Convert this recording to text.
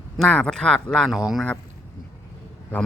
หน้าพระธาตุล่าหนองนะครับ เรา